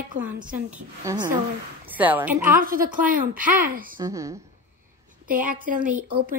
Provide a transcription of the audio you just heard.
Cyclone Seller. And after the Clion passed, they accidentally opened.